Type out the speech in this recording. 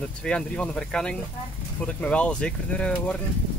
De 2 en 3 van de verkenning voelde ik me wel zekerder worden.